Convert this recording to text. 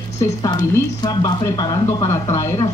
Se estabiliza, va preparando para traer a